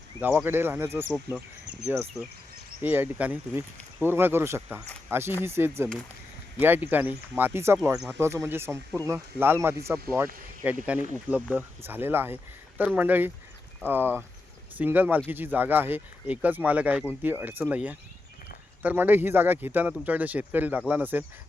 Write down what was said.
गावाकडे राहण्याचं स्वप्न जे असतं ते या ठिकाणी तुम्ही पूर्ण करू शकता. अशी ही शेत जमीन या ठिकाणी मातीचा प्लॉट, महत्त्वाचं म्हणजे संपूर्ण लाल मातीचा प्लॉट या ठिकाणी उपलब्ध झालेला आहे. तर मंडळी, सिंगल मालकीची जागा आहे, एकच मालक आहे, कोणती अडचण नाही आहे. तर मंडळी, ही जागा घेताना तुमच्याकडे शेतकरी दाखला नसेल.